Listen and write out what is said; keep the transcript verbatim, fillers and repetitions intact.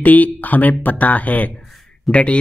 हमें पता है, that is.